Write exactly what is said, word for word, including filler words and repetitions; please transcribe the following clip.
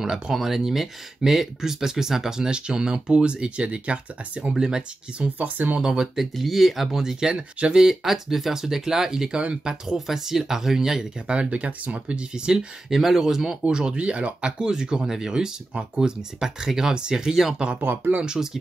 On l'apprend dans l'animé, mais plus parce que c'est un personnage qui en impose et qui a des cartes assez emblématiques qui sont forcément dans votre tête liées à Bandiken. J'avais hâte de faire ce deck là, il est quand même pas trop facile à réunir, il y a pas mal de cartes qui sont un peu difficiles, et malheureusement aujourd'hui, alors à cause du coronavirus, à cause, mais c'est pas très grave, c'est rien par rapport à plein de choses qui